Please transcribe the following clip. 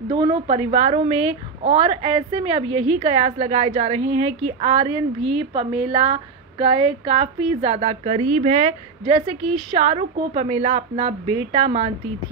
दोनों परिवारों में। और ऐसे में अब यही कयास लगाए जा रहे हैं कि आर्यन भी पमेला के काफ़ी ज़्यादा करीब है, जैसे कि शाहरुख को पमेला अपना बेटा मानती थी।